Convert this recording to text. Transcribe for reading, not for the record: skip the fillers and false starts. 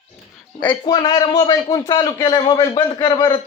ए, कोण आहे रे? मोबाईल कोण चालू केलाय? मोबाईल बंद कर बरं.